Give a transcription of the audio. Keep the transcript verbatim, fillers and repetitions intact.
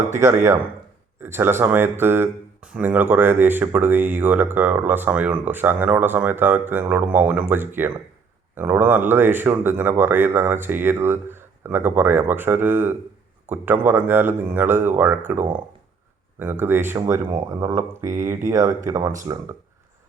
വ്യക്തിക്കറിയാം ചില സമയത്ത് നിങ്ങൾ കുറേ ദേഷ്യപ്പെടുകയും ഈഗോയിലൊക്കെ ഉള്ള സമയമുണ്ട്. പക്ഷെ അങ്ങനെയുള്ള സമയത്ത് ആ വ്യക്തി നിങ്ങളോട് മൗനം ഭജിക്കുകയാണ്. നിങ്ങളോട് നല്ല ദേഷ്യമുണ്ട്, ഇങ്ങനെ പറയരുത്, അങ്ങനെ ചെയ്യരുത് എന്നൊക്കെ പറയാം. പക്ഷെ ഒരു കുറ്റം പറഞ്ഞാൽ നിങ്ങൾ വഴക്കിടുമോ, നിങ്ങൾക്ക് ദേഷ്യം വരുമോ എന്നുള്ള പേടി ആ വ്യക്തിയുടെ മനസ്സിലുണ്ട്.